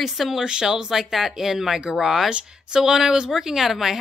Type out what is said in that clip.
Similar shelves like that in my garage. So when I was working out of my